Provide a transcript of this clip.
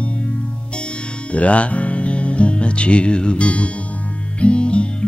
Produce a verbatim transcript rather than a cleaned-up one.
that I met you.